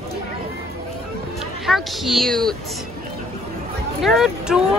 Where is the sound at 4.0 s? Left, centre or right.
Centre.